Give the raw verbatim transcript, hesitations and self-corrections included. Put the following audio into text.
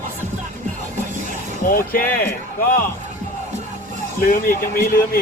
โอเค ก็ ลืมอีกยังมีลืมอีก